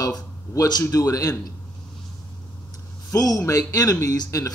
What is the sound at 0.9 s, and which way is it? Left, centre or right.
Speech, left.